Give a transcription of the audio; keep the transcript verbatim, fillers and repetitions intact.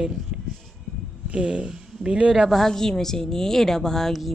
Okey, bila dah bahagi macam ni, eh dah bahagi.